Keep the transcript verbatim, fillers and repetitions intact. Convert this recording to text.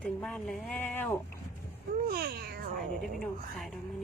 ถึงบ้านแล้ว สายเดี๋ยวได้พี่น้องสายเรามา